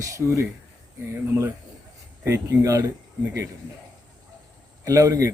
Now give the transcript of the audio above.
തൃശ്ശൂർ നമ്മൾ തേക്കിൻകാട് എന്ന് കേട്ടിട്ടുണ്ട്, എല്ലാവരും.